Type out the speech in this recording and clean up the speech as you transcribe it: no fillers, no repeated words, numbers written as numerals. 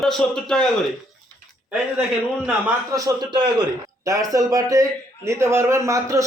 70 টাকা করে। এই যে দেখেন উন্না মাত্র 70 টাকা করে। টার্সেল বাটিক নিতে পারবেন মাত্র।